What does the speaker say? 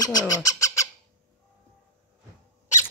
Galiba.